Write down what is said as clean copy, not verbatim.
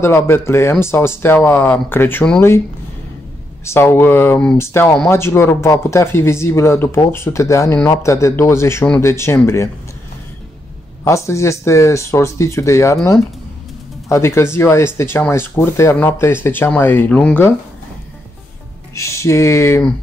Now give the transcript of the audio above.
De la Betleem sau steaua Crăciunului sau steaua Magilor va putea fi vizibilă după 800 de ani în noaptea de 21 decembrie. Astăzi este solstițiul de iarnă, adică ziua este cea mai scurtă, iar noaptea este cea mai lungă și